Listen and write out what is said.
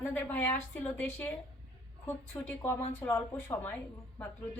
আপনাদের ভাইয়া আসছিল দেশে, খুব ছুটি কম ছিল, অল্প সময়, মাত্র।